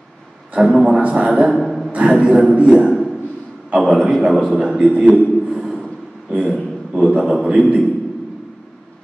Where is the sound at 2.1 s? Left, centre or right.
Centre.